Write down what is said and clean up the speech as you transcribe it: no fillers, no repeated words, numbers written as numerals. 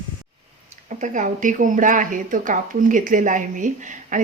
आता गावठी कोंबडा आहे तो कापून घेतलेला आहे मी आणि.